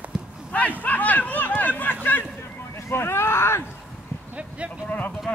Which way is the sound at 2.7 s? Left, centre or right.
Left.